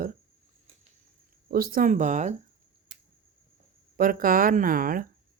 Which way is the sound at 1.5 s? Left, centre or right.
Right.